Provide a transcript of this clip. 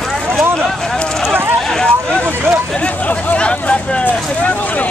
Alana.